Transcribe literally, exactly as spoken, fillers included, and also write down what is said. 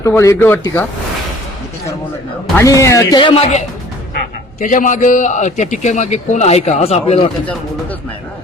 तुम्हाला योग्य वाटते का? मी त्याच्यावर बोलत नाही. आणि अ, त्याच्या मागे त्याच्या मागे अ, त्या टीकेमागे कोण आहे का असं आपल्याला वाटतं? त्याच्यावर बोलतच नाही ना.